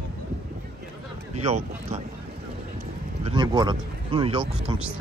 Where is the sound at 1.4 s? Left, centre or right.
Centre.